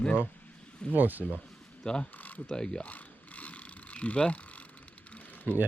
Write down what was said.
No, wąsy ma. Tak? To tak jak ja. Siwe? Nie.